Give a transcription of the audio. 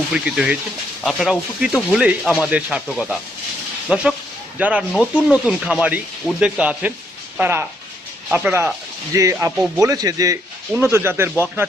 উপকৃত হয়েছেন। আপনারা উপকৃত হলেই আমাদের সার্থকতা। দর্শক, যারা নতুন নতুন খামারি উদ্যোক্তা আছেন, তারা আপনারা যে আপু বলেছে যে উন্নত জাতের বকনা।